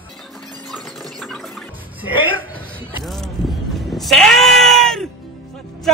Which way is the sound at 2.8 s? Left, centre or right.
Centre.